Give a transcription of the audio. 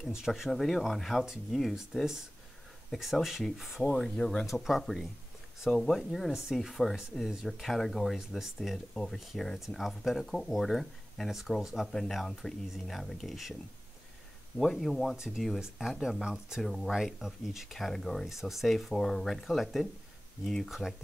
Instructional video on how to use this Excel sheet for your rental property. So what you're going to see first is your categories listed over here. It's in alphabetical order and it scrolls up and down for easy navigation. What you want to do is add the amounts to the right of each category. So say for rent collected, you collected